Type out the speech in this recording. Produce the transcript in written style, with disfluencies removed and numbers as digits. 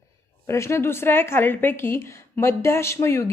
प्रश्न दुसरा आहे, खालीलपैकी मध्याश्मयुगीन.